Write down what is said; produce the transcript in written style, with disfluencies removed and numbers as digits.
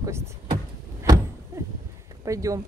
Кость. Пойдем.